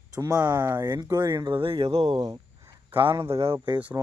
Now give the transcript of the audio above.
சும்மா என்கொயரின்றது ஏதோ காரணத்துக்காக பேசுகிறோம்.